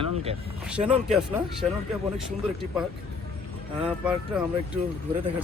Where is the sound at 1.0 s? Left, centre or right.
Centre.